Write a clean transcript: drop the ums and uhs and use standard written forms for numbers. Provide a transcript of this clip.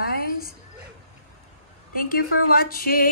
Guys, thank you for watching.